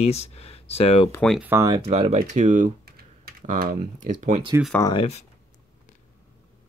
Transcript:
So 0.5 divided by 2 is 0.25.